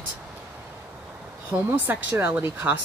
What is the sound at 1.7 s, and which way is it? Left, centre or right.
Speech, right.